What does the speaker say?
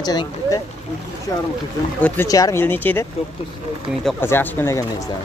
Qanchadan ketdi? 33,5 yil necha edi? 9. 2009. Yaxshi kunlarga minibsizlar.